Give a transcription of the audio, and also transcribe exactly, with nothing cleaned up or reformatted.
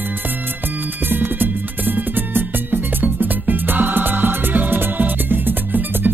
(no speech)